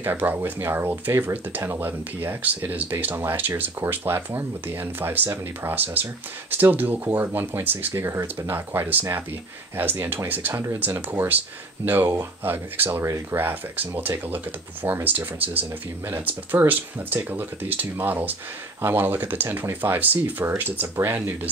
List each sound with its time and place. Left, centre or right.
0.0 s speech: right
8.0 s speech: right
10.5 s speech: right
10.8 s speech: right
13.0 s speech: right
13.4 s speech: right